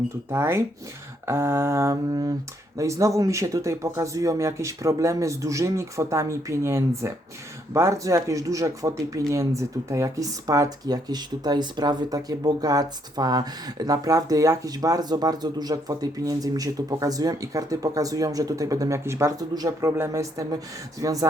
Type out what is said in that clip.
Tutaj. No i znowu mi się tutaj pokazują jakieś problemy z dużymi kwotami pieniędzy. Bardzo jakieś duże kwoty pieniędzy tutaj, jakieś spadki, jakieś tutaj sprawy takie bogactwa. Naprawdę jakieś bardzo, bardzo duże kwoty pieniędzy mi się tu pokazują i karty pokazują, że tutaj będą jakieś bardzo duże problemy z tym związane.